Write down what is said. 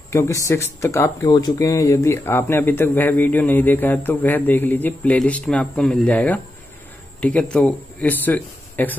क्योंकि 6 तक आपके हो चुके हैं। यदि आपने अभी तक वह वीडियो नहीं देखा है तो वह देख लीजिए, प्लेलिस्ट में आपको मिल जाएगा। ठीक है, तो इस।